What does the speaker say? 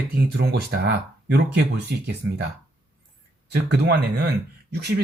베팅이 들어온 것이다. 이렇게 볼 수 있겠습니다. 즉 그동안에는 61.